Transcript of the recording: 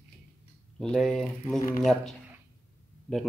Lê Minh Nhật. Đợt.